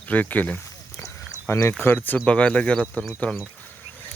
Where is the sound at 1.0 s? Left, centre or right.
Left.